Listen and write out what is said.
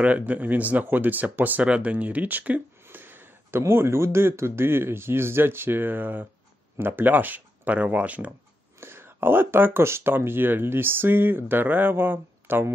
Він знаходиться посередині річки, тому люди туди їздять на пляж переважно. Але також там є ліси, дерева, там.